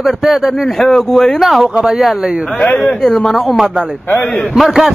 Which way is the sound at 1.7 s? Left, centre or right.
Centre.